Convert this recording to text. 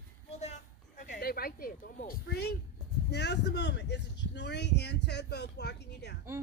Pull down. Okay. Stay right there. Don't move. Spring, now's the moment. It's Nori and Ted both walking you down.